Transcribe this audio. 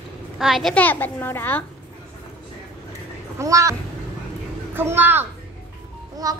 Rồi tiếp theo bình màu đỏ. Không ngon. Không ngon. Không ngon.